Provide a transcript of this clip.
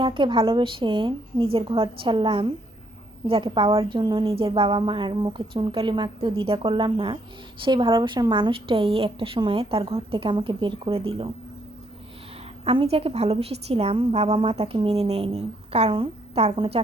যাকে ভালোবেসে নিজের ঘর ছাড়লাম, যাকে পাওয়ার জন্য নিজের বাবা মার মুখে চুনকালি মাখতেও দ্বিধা করলাম না, সেই ভালোবাসার মানুষটাই একটা সময় তার ঘর থেকে আমাকে বের করে দিল। আমি যাকে ভালোবেসেছিলাম বাবা মা তাকে মেনে নেয়নি, কারণ তার কোনো।